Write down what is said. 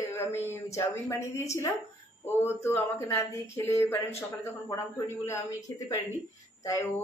আমি চাউমিন বানিয়ে দিয়েছিলাম, ও তো আমাকে না দিয়ে খেলে পারেনি, সকালে তখন প্রণাম করিনি বলে আমি খেতে পারিনি, তাই ও।